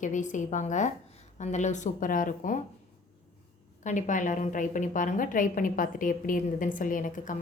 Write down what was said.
செய்வாங்க. அந்தளவு சூப்பராக இருக்கும். கண்டிப்பாக எல்லோரும் ட்ரை பண்ணி பாருங்கள். ட்ரை பண்ணி பார்த்துட்டு எப்படி இருந்ததுன்னு சொல்லி எனக்கு.